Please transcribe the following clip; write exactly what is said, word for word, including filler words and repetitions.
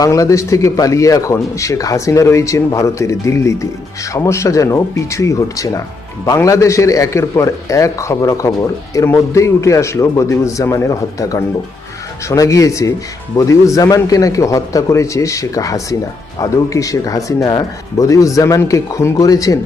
বাংলাদেশ থেকে পালিয়ে এখন শেখ হাসিনা রয়েছেন ভারতের দিল্লিতে। সমস্যা যেন পিছুই হটছে না। বাংলাদেশের একের পর এক খবরাখবর, এর মধ্যেই উঠে আসলো বদিউজ্জামানের হত্যাকাণ্ড। শোনা গিয়েছে বদিউজ্জামানকে নাকি হত্যা করেছে শেখ হাসিনা। আদৌ কি শেখ হাসিনা বদিউজ্জামানকে খুন করেছেন?